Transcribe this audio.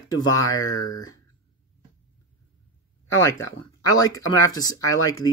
Electivire. I like that one. I'm gonna have to. I like the